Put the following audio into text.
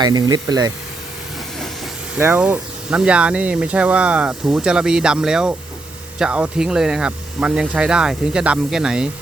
1 ลิตรไปเลย แล้วน้ำยานี่ไม่ใช่ว่าถูจระบีดำแล้วจะเอาทิ้งเลยนะครับ มันยังใช้ได้ถึงจะดำแค่ไหน